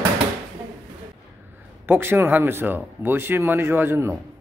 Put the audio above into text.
복싱을 하면서 무엇이 많이 좋아졌노?